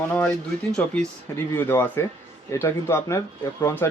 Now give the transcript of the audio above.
মনে হয় 200-300 piece review দেওয়া আছে। এটা কিন্তু আপনার ফ্রন্ট সাইড।